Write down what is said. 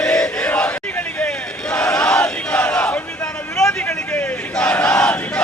ಸಂವಿಧಾನ ವಿರೋಧಿಗಳಿಗೆ.